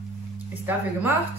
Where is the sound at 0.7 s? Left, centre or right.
Centre.